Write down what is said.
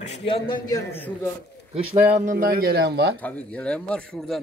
Kışlayandan gelmiş şurada. Kışlayanlığından gelen var. Tabii gelen var şuradan.